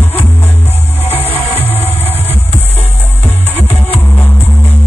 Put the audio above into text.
(no speech)